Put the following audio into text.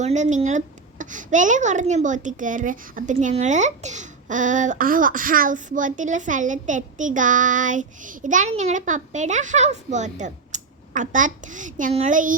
അതുകൊണ്ട് നിങ്ങൾ വില കുറഞ്ഞ ബോട്ടിൽ കയറുക. അപ്പം ഞങ്ങൾ ഹൗസ് ബോട്ടിലെ സ്ഥലത്തെത്തി ഗായ്സ്. ഇതാണ് ഞങ്ങളുടെ പപ്പയുടെ ഹൗസ് ബോട്ട്. അപ്പം ഞങ്ങൾ ഈ